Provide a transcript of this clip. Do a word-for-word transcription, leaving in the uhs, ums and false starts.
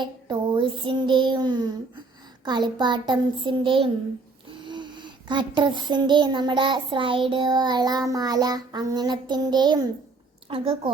ടോയ്സിന്റെയും കളിപ്പാട്ടംസിന്റെയും കട്ടർസിന്റെയും നമ്മുടെ സ്ലൈഡ്, വള, മാല അങ്ങനത്തിന്റെയും ഒക്കെ.